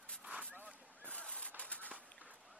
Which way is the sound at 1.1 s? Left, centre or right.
Left.